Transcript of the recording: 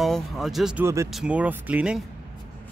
I'll just do a bit more of cleaning.